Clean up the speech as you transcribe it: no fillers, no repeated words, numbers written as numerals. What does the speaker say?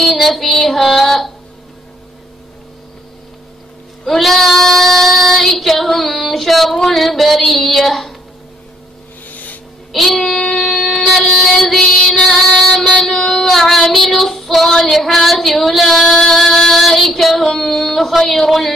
فيها أولئك هم شر البرية. إن الذين آمنوا وعملوا الصالحات أولئك هم خير.